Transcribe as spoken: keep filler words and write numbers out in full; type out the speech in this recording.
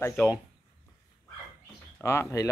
Tay chuồng. Đó thì.